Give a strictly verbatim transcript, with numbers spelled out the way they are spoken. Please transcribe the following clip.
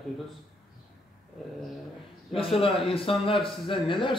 Yapıyoruz. Ee, yani Mesela insanlar size neler